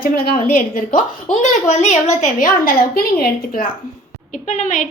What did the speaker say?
பச்சை மிளகாய் வந்து எடுத்திருக்கோம். உங்களுக்கு வந்து எவ்வளோ தேவையோ அந்த அளவுக்கு நீங்கள் எடுத்துக்கலாம். இப்போ நம்ம.